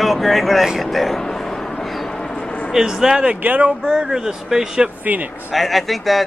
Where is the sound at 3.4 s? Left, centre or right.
Right.